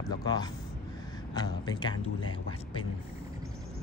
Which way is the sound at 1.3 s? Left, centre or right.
Centre.